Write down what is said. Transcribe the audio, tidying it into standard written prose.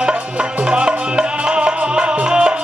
બાપાના.